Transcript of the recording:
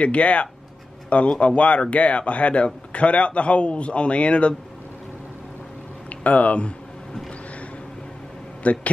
A gap, a wider gap, I had to cut out the holes on the end of the